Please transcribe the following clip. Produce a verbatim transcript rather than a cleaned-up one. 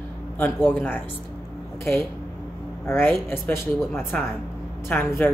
unorganized. Okay? All right? Especially with my time. Time is very